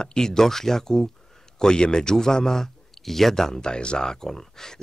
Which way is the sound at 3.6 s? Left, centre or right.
Left.